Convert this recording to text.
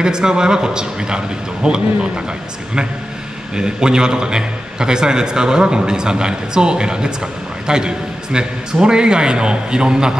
で使う場合はこっちメタアルデヒドの方が効果は高いですけどね。お庭とかね、家庭菜園で使う場合はこのリン酸第二鉄を選んで使ってもらいたいということですね。それ以外のいろんな